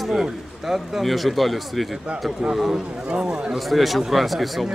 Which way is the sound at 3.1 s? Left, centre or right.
Centre.